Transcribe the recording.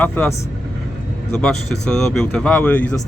Atlas. Zobaczcie, co robią te wały i